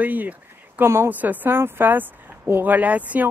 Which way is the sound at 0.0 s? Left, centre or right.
Right.